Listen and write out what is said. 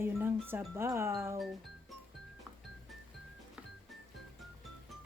Ng sabaw.